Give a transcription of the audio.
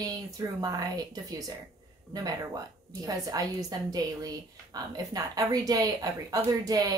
Through my diffuser, no matter what, because I use them daily. If not every day, every other day.